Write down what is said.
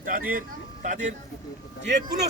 তাদের যে কোনো।